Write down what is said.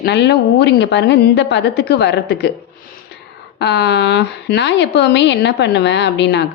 நல்லா ஊறிங்க பாருங்கள், இந்த பதத்துக்கு வர்றதுக்கு. நான் எப்போவுமே என்ன பண்ணுவேன் அப்படின்னாக்கா,